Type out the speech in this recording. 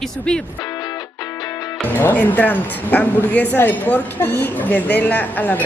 Y subir. Entrant, hamburguesa de porc i vedella a la.